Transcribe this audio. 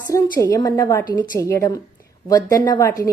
శాస్త్రం చెయ్యమన్న వాటిని చెయ్యడం, వద్దన్న వాటిని.